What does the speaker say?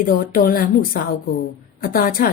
သောတော်လှန်မှုစာအုပ်ကိုအသာချ။